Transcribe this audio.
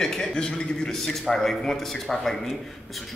This really give you the six pack. Like if you want the six pack like me, this is what you.